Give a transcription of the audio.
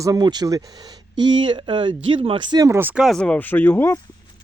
Замучили. І дід Максим розказував, що його.